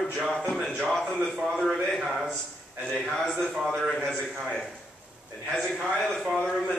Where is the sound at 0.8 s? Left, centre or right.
Centre.